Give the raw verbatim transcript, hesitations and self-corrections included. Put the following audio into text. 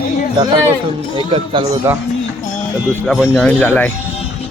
सकाळपासून एकच चालत होता, तर दुसरा पण जॉईन झाला आहे.